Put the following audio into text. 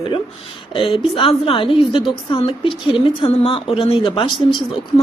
Biz Azra ile %90'lık bir kelime tanıma oranıyla başlamışız okuma.